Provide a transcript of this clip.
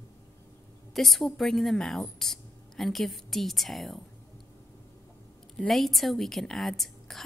This will bring them out and give detail. Later we can add